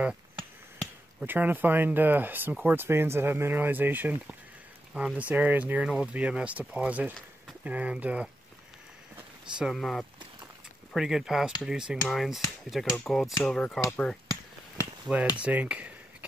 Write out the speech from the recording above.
We're trying to find some quartz veins that have mineralization. This area is near an old VMS deposit and some pretty good past producing mines. They took out gold, silver, copper, lead, zinc,